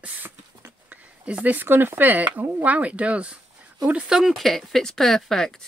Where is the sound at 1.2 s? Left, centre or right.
Right.